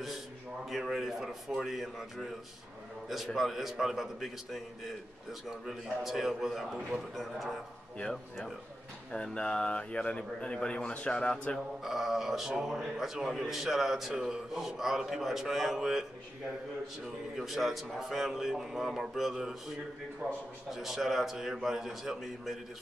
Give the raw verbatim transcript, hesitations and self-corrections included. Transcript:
Just getting ready for the forty and my drills. That's Okay. probably that's probably about the biggest thing that, that's gonna really tell whether I move up or down the draft. Yep, yep. And uh, you got any anybody you want to shout out to? Uh, shoot, I just wanna give a shout out to all the people I train with. Shoot, give a shout out to my family, my mom, my brothers. Just shout out to everybody that just helped me made it this